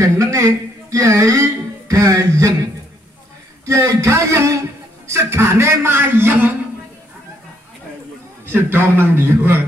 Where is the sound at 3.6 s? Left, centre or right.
Right.